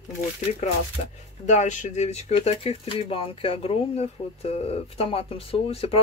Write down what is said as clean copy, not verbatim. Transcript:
Вот, 3 краста. Дальше, девочки, вот таких 3 банки огромных, вот в томатном соусе.